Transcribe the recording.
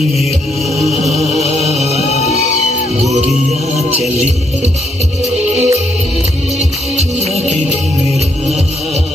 मेरा गोरिया चली चुरा के दिल मेरा।